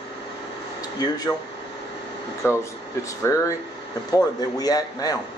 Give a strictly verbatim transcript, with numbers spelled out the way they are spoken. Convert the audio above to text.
Usual, because it's very important that we act now.